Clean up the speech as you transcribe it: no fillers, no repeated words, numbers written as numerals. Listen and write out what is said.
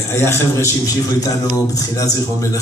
היה חבר'ה שהמשיכו איתנו בתחילת זיכרון מנחם.